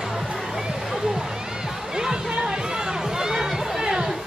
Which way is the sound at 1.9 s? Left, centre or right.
Right.